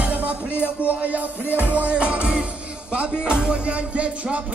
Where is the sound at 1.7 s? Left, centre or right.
Right.